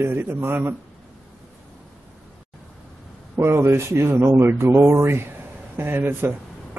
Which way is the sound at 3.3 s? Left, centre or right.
Right.